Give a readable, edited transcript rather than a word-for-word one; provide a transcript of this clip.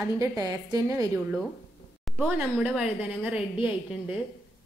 അതിന്റെ ടേസ്റ്റ് തന്നെ വരുള്ളൂ. ഇപ്പോൾ നമ്മുടെ വഴുതനങ്ങ റെഡി ആയിട്ടുണ്ട്.